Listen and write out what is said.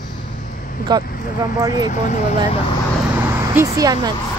We got the Bombardier going to Atlanta. DC, I meant.